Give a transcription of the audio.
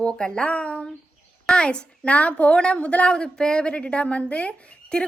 போகலாம். நைஸ். நான் போன முதலாவது ஃபேவரட் இடம் வந்து.